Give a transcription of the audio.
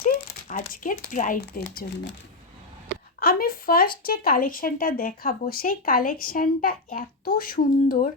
আজকের ব্রাইডদের জন্য। আমি ফার্স্ট যে কালেকশানটা দেখাবো, সেই কালেকশানটা এত সুন্দর।